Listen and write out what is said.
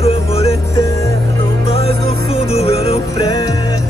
Amor eterno, mas no fundo eu não presto.